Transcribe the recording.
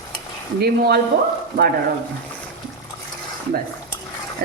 ডিমও অল্প, বাটার অল্প, ব্যাস।